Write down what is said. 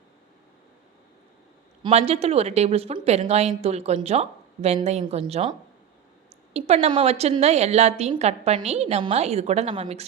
மஞ்சத்தூள் 1 table spoon, பெருங்காயத்தூள் கொஞ்சம், வெந்தயம் கொஞ்சம். இப்போ நம்ம வச்சுருந்த எல்லாத்தையும் கட் பண்ணி நம்ம இது கூட நம்ம மிக்ஸ்.